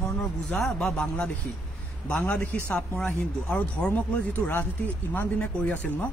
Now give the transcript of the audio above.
ধৰণৰ বুজা বা বাংলাদেশী চাপ মৰা হিন্দু আৰু ধৰ্মক লৈ যিটো ৰাজনীতি ইমান দিনে কৰি আছিল ন।